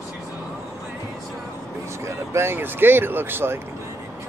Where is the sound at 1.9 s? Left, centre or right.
Right.